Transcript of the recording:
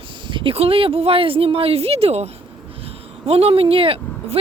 І коли я, буває, знімаю відео, воно мені.